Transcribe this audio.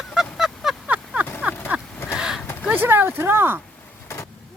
끄지 말고 들어.